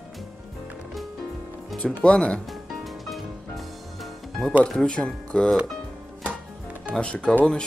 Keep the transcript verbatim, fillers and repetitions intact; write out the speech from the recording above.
Тюльпаны мы подключим к нашей колоночке.